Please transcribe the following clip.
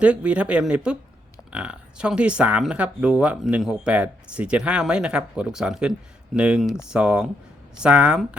ทึก V ทับ M นี่ปุ๊บ ช่องที่ 3 นะครับ ดูว่า 168 475ไหมนะครับ กดลูกศรขึ้น 1 2 3